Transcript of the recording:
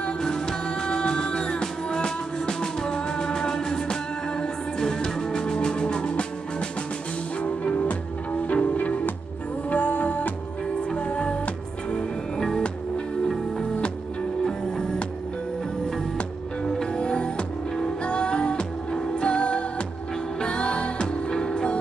The world is bursting open. The world is bursting open.